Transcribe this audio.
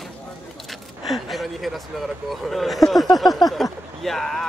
にヘラにヘラしながらこう。いや。